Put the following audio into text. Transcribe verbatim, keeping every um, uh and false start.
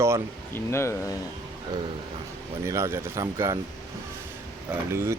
ร Cleaner อะไรเนี่ย เออ วันนี้เราจะทำการ เอ่อรื้อ